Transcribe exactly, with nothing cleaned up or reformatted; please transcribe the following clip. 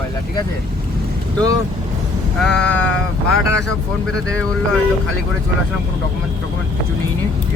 ঠিক আছে। তো ভাড়া টাড়া সব ফোন পেতে দেবে বললো, আমি তো খালি করে চলে আসলাম, কোনো ডকুমেন্ট টকুমেন্ট কিছু নিইনি।